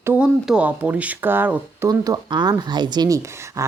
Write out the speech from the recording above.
অত্যন্ত অপরিষ্কার, অত্যন্ত আনহাইজেনিক। আর।